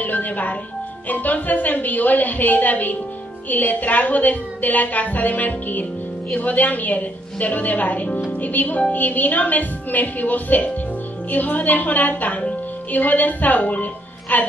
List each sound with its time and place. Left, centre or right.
0.0 s music: left
1.0 s a woman's voice: left